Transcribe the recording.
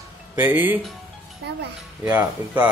PI? Bawah. Ya, pintar.